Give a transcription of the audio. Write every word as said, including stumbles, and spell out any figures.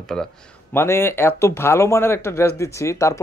আপনারা, মানে এত ভালো মানের একটা ড্রেস দিচ্ছি, তারপর।